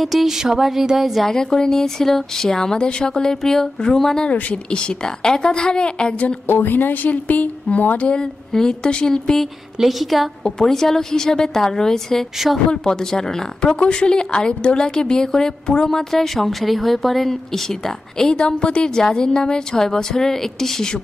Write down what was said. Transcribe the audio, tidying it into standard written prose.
মেয়েটি সবার হৃদয়ে জায়গা করে নিয়েছিল, সে আমাদের সকলের প্রিয় রুমানা রশিদ ঈশিতা। একাধারে একজন অভিনয় শিল্পী, মডেল, নৃত্যশিল্পী, লেখিকা ও পরিচালক হিসাবে তার রয়েছে সফল পদচারণা। প্রকৌশলী আরিফ দৌলাকে বিয়ে করে পুরো মাত্রায় সংসারী হয়ে পড়েন ঈশিতা। এই দম্পতির জাজিন নামের 6 বছরের একটি শিশু।